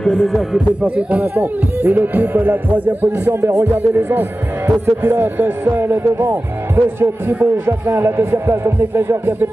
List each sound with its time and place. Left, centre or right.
0.0 s speech: centre
0.8 s speech: centre